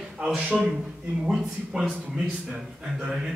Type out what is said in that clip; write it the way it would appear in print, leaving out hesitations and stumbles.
I'll show you in which sequence to mix them and the related.